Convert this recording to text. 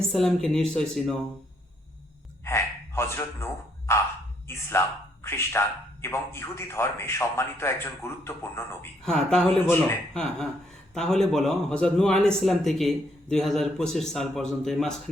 সালামকে নিশ্চয় চিনো। হ্যাঁ, হজরত নূহ ইসলাম, খ্রিস্টান এবং ইহুদি ধর্মে সম্মানিত একজন গুরুত্বপূর্ণ নবী। হ্যাঁ, তাহলে বলো। হ্যাঁ, তাহলে বলো, হযরত নূহ আলাইহিস সালাম থেকে 2025 সাল পর্যন্ত এই মাঝখানে।